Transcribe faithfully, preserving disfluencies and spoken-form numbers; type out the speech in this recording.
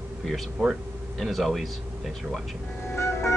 for your support, and as always, thanks for watching.